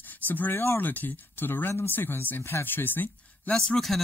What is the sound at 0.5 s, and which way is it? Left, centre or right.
Speech, left.